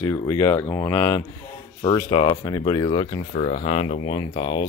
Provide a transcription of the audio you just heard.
See what we got going on. First off, anybody looking for a Honda 1000?